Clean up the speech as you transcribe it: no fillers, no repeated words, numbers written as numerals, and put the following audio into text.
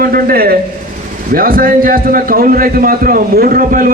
అంటుంటే వ్యవసాయం చేస్తున్న కౌలు రైతు మాత్రం 3 రూపాయలు.